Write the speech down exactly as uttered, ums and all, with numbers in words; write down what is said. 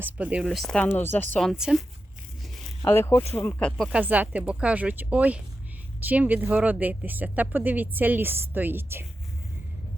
Подивлюсь, стану за сонцем. Але хочу вам показати, бо кажуть, ой, чим відгородитися. Та подивіться, ліс стоїть.